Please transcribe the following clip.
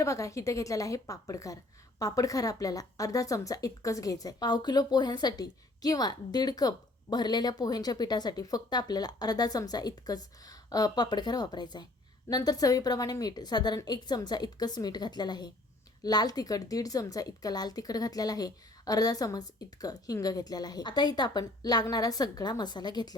बघा, इथं घेतलेला आहे पापडखार. पापडखार आपल्याला अर्धा चमचा इतकंच घ्यायचं आहे. पाव किलो पोह्यांसाठी किंवा 1.5 कप भरलेल्या पोह्यांच्या पिठासाठी फक्त आपल्याला अर्धा चमचा इतकंच पापडखार वापरायचा आहे. नंतर चवीप्रमाणे मीठ, साधारण 1 चमचा इतकंच मीठ घातलेलं आहे. लाल तिखट 1.5 चमचा इतकं लाल तिखट घातलेलं आहे. अर्धा चमच इतकं हिंग घेतलेलं आहे. आता इथं आपण लागणारा सगळा मसाला घेतला.